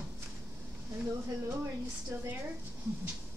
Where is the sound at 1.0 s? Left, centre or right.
Right.